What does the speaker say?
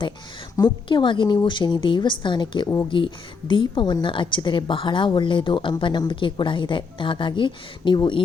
ಮುಖ್ಯವಾಗಿ ನೀವು ಶನಿ ದೇವಸ್ಥಾನಕ್ಕೆ ಹೋಗಿ ದೀಪವನ್ನು ಹಚ್ಚಿದರೆ ಬಹಳ ಒಳ್ಳೆಯದು ಎಂಬ ನಂಬಿಕೆ ಕೂಡ ಇದೆ. ಹಾಗಾಗಿ ನೀವು ಈ